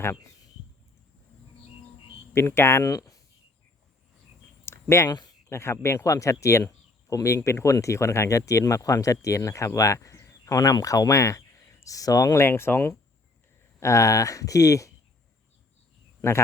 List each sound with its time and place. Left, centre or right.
2.3 s speech: left
4.6 s a sound: left
5.0 s speech: left
5.5 s speech: left